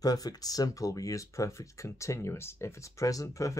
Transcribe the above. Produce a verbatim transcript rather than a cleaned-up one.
Perfect simple, we use perfect continuous. If it's present perfect,